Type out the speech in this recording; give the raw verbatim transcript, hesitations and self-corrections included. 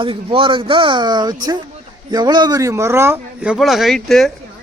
அதுக்கு போகிறதுக்கு தான் வச்சு எவ்வளோ பெரிய மரம், எவ்வளோ ஹைட்டு.